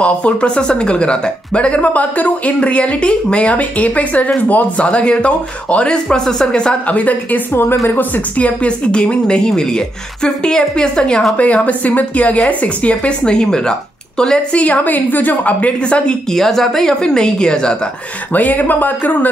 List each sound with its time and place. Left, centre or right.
0.0 s speech: left
4.8 s a woman's voice: left
16.3 s a woman's voice: centre
18.3 s speech: left